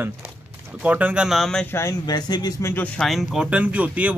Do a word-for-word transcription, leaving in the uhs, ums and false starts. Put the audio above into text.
Cotton का नाम है शाइन। वैसे भी इसमें जो शाइन कॉटन की होती है।